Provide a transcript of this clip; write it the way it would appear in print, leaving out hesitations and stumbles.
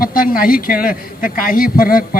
पतंग नाही खेळलं तर काही फरक.